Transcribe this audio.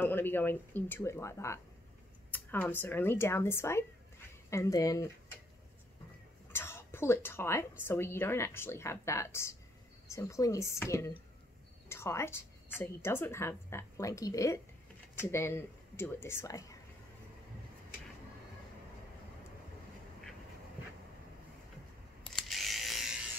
Don't want to be going into it like that. So only down this way, and then pull it tight so you don't actually have that. So I'm pulling his skin tight so he doesn't have that blanky bit, to then do it this way.